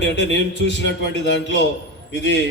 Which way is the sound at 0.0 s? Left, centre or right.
Left.